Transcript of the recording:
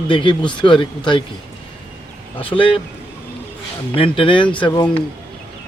দেখেই বুঝতে পারি কোথায় কি। আসলে মেনটেনেন্স এবং